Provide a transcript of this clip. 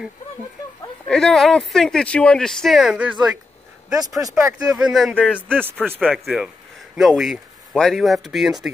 Come on, let's go. Let's go. I don't think that you understand. There's like this perspective and then there's this perspective. No, why do you have to be instigated?